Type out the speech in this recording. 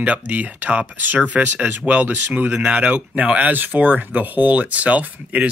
Up the top surface as well to smoothen that out. Now, as for the hole itself, it is